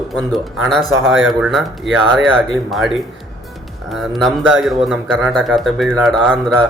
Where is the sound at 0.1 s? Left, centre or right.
Centre.